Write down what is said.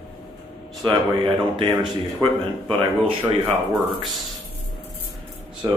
So that way I don't damage the equipment, but I will show you how it works. So